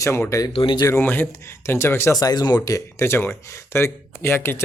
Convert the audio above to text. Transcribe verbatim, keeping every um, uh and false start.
मोठे आहे. दोन्ही जे रूम आहेत त्यांच्यापेक्षा साईज मोठी आहे त्याच्यामुळे. तर या किचन.